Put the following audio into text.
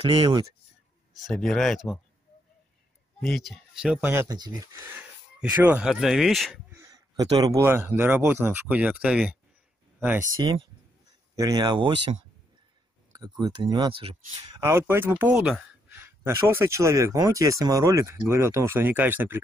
Склеивает, собирает вам. Видите, все понятно теперь. Еще одна вещь, которая была доработана в Шкоде Октавии А7, вернее А8. Какой-то нюанс уже. А вот по этому поводу нашелся человек. Помните, я снимал ролик, говорил о том, что некачественно.